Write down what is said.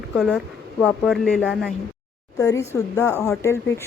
Colour वापरलेला नाही, तरीसुद्धा हॉटेलपेक्षा.